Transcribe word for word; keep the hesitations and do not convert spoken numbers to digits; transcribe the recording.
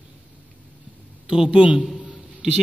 Terhubung. Di sini.